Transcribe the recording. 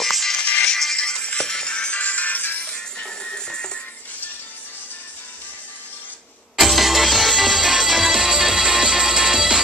(no speech)